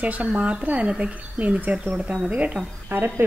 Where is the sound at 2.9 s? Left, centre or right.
Right.